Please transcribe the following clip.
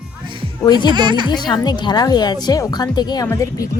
ওই যে দড়ি দিয়ে সামনে ঘেরা হয়ে আছে, ওখান থেকেই আমাদের পিকনিক।